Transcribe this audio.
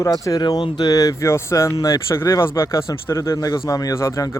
Inauguracji rundy wiosennej przegrywa z BKS-em 4-1. Z nami jest Adrian.